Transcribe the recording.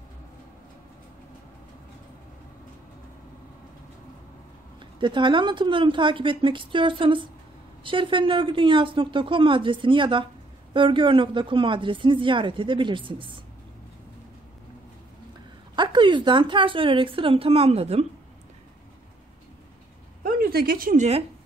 Detaylı anlatımlarımı takip etmek istiyorsanız şerifeninörgüdünyası.com adresini ya da örgüör.com adresini ziyaret edebilirsiniz. Arka yüzden ters örerek sıramı tamamladım. Ön yüze geçince